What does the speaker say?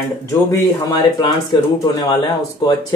जो भी हमारे प्लांट्स के रूट होने वाले हैं उसको अच्छे